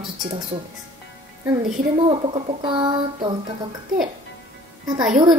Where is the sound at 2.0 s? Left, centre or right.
Right.